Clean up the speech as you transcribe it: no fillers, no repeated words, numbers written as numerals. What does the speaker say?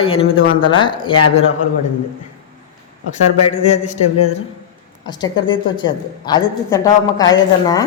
850 రూపాయలు పడింది. ఒకసారి బయటకు తీది స్టెబిలైజర్, ఆ స్టిక్కర్ తీస్తే వచ్చేది. ఆదిత్య తింటావమ్మ కాయ ఏదన్నా?